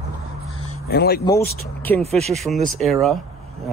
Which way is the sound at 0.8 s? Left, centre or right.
Left.